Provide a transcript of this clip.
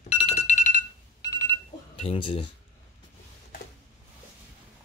停止。